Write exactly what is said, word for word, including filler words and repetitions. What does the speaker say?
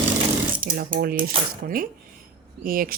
ఇలా ఫోల్డ్ చేసేసుకొని ఈ ఎక్స్ట్రా.